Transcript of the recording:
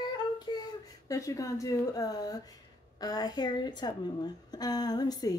Okay, that you're gonna do a Harriet Tubman one. Let me see.